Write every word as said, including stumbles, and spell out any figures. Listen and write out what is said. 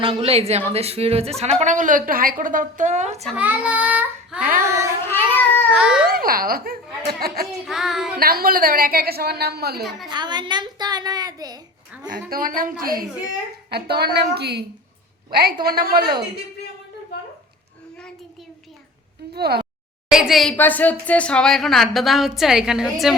গুলো এই যে আমাদের শুয়ে রয়েছে ছানাপোনাগুলো, একটু হাই করে দাও তো। ছানা বাবা। নাম বলে দাও একে একে, সবার নাম বলো। আমার নাম তনয়া দে। আর তোমার নাম কি? আর তোমার নাম কি? এই তোমার নাম বলো। বাহ। এই যে এই পাশে হচ্ছে সবাই এখন আড্ডা দেওয়া হচ্ছে, আর এখানে হচ্ছে।